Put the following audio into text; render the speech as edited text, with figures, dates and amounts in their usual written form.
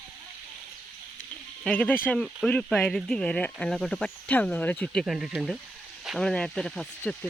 ഏകദേശം ഒരു പരിധി വരെ എന്നെ കൊണ്ട് പറ്റാവുന്ന പോലെ ചുറ്റി കണ്ടിട്ടുണ്ട്. നമ്മൾ നേരത്തെ ഫസ്റ്റ് എത്തി.